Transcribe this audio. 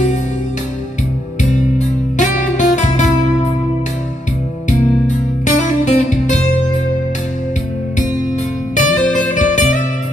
(no speech)